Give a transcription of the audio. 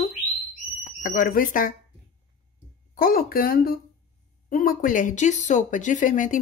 Agora, eu vou estar colocando uma colher de sopa de fermento em